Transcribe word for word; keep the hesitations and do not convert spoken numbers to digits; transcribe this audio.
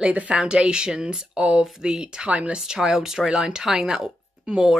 lay the foundations of the Timeless Child storyline, tying that more.